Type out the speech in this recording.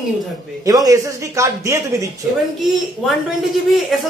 New থাকবে। এবং SSD card দিয়ে তুমি দিচ্ছ। এবং কি 120 জিবি।